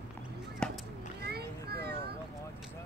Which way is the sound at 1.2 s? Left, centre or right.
Right.